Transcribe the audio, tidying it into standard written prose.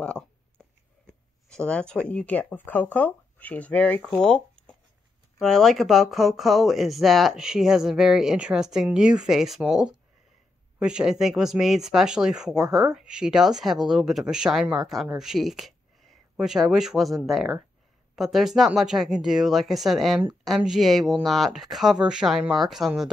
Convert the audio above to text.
Well. So that's what you get with Coco. She's very cool. What I like about Coco is that she has a very interesting new face mold, which I think was made specially for her. She does have a little bit of a shine mark on her cheek, which I wish wasn't there. But there's not much I can do. Like I said, MGA will not cover shine marks on the